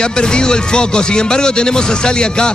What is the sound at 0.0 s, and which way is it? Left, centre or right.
Speech, left.